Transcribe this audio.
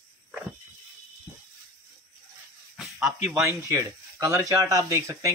आपकी wine shade, colour chart आप देख सकते हैं।